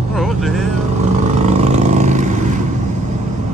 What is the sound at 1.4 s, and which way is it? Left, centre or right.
Vehicle, right.